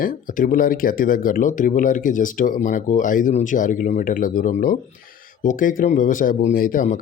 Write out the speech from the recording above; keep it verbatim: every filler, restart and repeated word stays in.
Triple ఆర్కి అతి దగ్గరలో, triple ఆర్కి just మనకు ఐదు నుంచి ఆరు కిలోమీటర్ల దూరంలో ఒక ఎకరం వ్యవసాయ భూమి అయితే అమ్మకానికి.